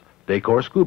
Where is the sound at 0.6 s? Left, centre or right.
Centre.